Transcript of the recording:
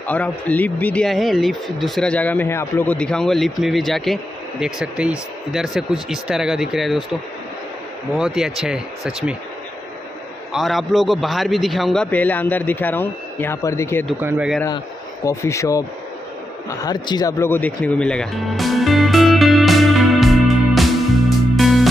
और आप लिफ्ट भी दिया है, लिफ्ट दूसरा जगह में है, आप लोगों को दिखाऊंगा। लिफ्ट में भी जाके देख सकते हैं। इधर से कुछ इस तरह का दिख रहा है दोस्तों, बहुत ही अच्छा है सच में। और आप लोगों को बाहर भी दिखाऊंगा, पहले अंदर दिखा रहा हूँ। यहाँ पर देखिए दुकान वगैरह, कॉफ़ी शॉप, हर चीज़ आप लोगों को देखने को मिलेगा।